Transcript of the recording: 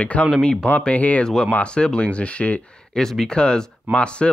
It come to me bumping heads with my siblings and shit, it's because my